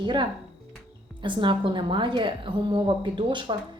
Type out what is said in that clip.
Знаку немає, гумова підошва.